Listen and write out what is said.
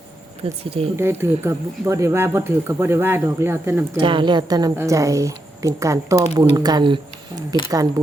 เพื่อสิได้ ผู้ใดถือกับบ่ได้ว่าบ่ถือกับบ่ได้ว่าดอกแล้วแต่น้ำใจ จ้าแล้วแต่น้ำใจเป็นการต่อบุญกัน เป็นการบุญ